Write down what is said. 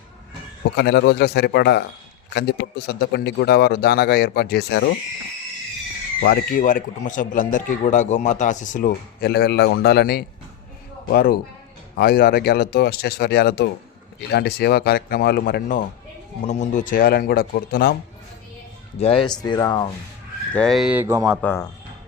ఒక నెల రోజులకు సరిపడా కందిపొట్టు, సద్దపిండి కూడా వారు దానాగా ఏర్పాటు చేశారు. వారికి, వారి కుటుంబ సభ్యులందరికీ కూడా గోమాత ఆశీస్సులు ఎల్లవెల్లా ఉండాలని, వారు ఆయుర ఆరోగ్యాలతో, అష్టైశ్వర్యాలతో ఇలాంటి సేవా కార్యక్రమాలు మరెన్నో మునుముందు చేయాలని కూడా కోరుతున్నాం. జై శ్రీరామ్, జై గోమాత.